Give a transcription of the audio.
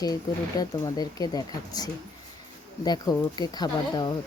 সেই গরুটা তোমাদেরকে দেখাচ্ছি। দেখো, ওকে খাবার দেওয়া হচ্ছে।